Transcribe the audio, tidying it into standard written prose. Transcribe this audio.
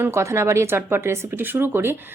কথা না বাড়িয়ে চটপট রেসিপিটি শুরু করি।